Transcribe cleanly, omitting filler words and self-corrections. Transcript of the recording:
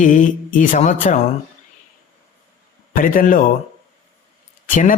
ఈ సంవత్సరం ఫలితంలో చిన్న.